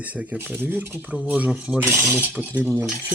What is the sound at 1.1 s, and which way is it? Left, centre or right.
Speech, right.